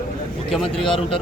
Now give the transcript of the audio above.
ముఖ్యమంత్రి గారు ఉంటారు.